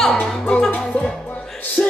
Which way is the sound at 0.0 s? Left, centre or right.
Centre.